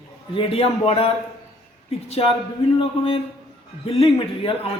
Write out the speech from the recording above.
Radium border, picture, বিভিন্ন রকমের building material আমাদের।